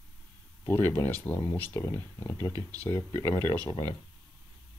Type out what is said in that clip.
Purjeveneestä tulee musta vene, ja no kylläkin se ei ole merirosvovene.